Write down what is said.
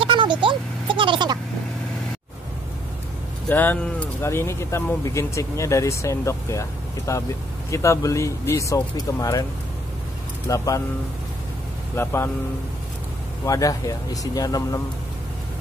Kita mau bikin ciknya dari sendok. Dan kali ini kita mau bikin ciknya dari sendok ya. Kita beli di Shopee kemarin 8 wadah ya, isinya 66.